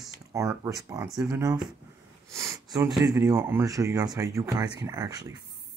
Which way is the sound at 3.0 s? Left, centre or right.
Centre.